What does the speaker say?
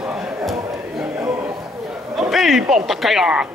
Ei, volta, Caia!